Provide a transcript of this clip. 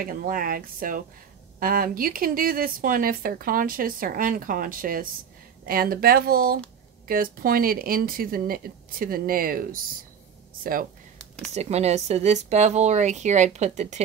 And lag. So you can do this one if they're conscious or unconscious, and the bevel goes pointed into the nose. So stick my nose. So this bevel right here, I'd put the tip.